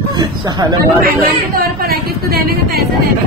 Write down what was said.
मेहमान के तौर पर है, किसको देने का पैसा देने।